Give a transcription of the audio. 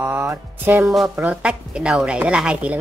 Tremor Protect, cái đầu này rất là hay, tí nữa.